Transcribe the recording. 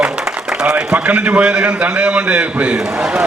పక్క నుంచి పోయేది కానీ దండేయమంటే వేయకపోయేది.